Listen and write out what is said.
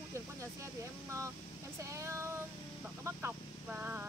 Tiền qua nhà xe thì em sẽ bảo các bác cọc và.